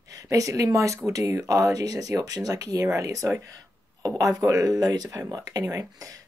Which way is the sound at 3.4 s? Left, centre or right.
Right.